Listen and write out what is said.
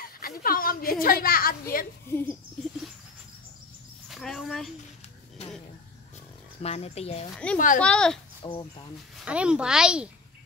អានេះផងអមយៀនជួយបាទអត់យៀន ហើយអូម៉ែ ម៉ាននាទីហើយ នេះ7 អូមិនតា អានេះ8។